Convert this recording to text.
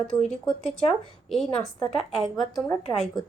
তৈরি করতে চাও, এই নাস্তাটা একবার তোমরা ট্রাই করতে।